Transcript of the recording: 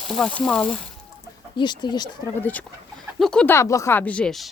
У вас мало. Їжте, їжте, треба водичку. Ну куди, блоха, біжиш?